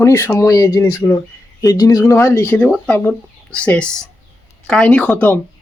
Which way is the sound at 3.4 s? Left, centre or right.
Centre.